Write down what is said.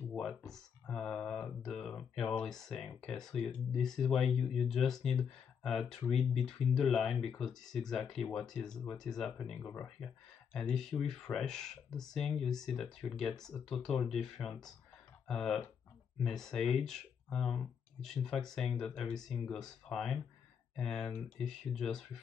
What the error is saying. Okay, so this is why you just need to read between the line, because this is exactly what is happening over here. And if you refresh the thing, you see that you'll get a total different message, which in fact saying that everything goes fine. And if you just